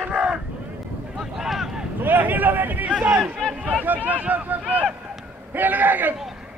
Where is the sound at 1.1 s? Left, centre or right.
Centre.